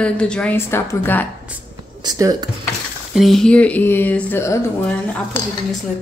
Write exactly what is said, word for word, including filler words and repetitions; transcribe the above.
The drain stopper got stuck. And then here is the other one. I put it in this little